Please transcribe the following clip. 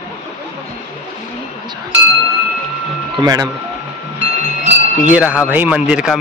तो मैडम ये रहा भाई मंदिर का।